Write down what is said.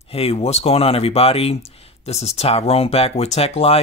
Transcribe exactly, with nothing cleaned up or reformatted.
Hey, what's going on, everybody? This is Tyrone back with Tech Life.